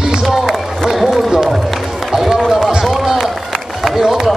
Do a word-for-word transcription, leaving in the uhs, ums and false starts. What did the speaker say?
Piso, no es mundo. Ahí va una amazona, amigo, otra.